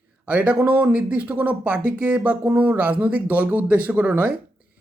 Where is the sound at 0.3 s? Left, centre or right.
Right.